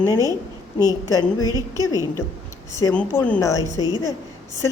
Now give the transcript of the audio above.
மன்னனே, நீ கண் விழிக்க வேண்டும். செம்பொன்னாய் செய்த.